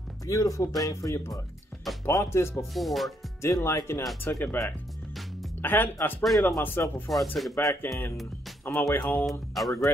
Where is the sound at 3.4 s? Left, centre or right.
Left.